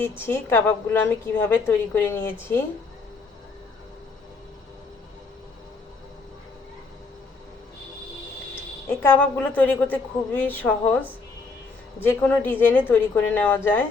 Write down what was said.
দিচ্ছি কাবাবগুলো আমি কিভাবে তৈরি করে নিয়েছি। এই কাবাবগুলো তৈরি করতে খুবই সহজ, যে কোনো ডিজাইনে তৈরি করে নেওয়া যায়।